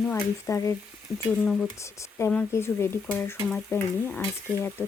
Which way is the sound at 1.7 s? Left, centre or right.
Left.